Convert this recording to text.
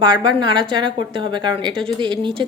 বারবার নাড়াচাড়া করতে হবে, কারণ এটা যদি এর নিচে